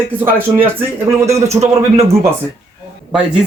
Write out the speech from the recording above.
কিছু কালেকশন নিয়ে আসছি, এগুলোর মধ্যে কিন্তু ছোট বড় বিভিন্ন গ্রুপ আছে ভাই। জি।